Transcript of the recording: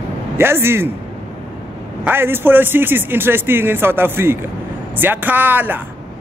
Yazini. Hayi, this politics is interesting in South Africa. Ziyakhala.